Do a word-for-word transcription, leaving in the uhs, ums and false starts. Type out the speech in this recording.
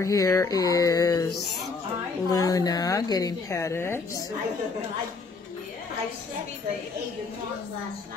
Here is Luna getting petted. I, I, I slept at eight o'clock last night.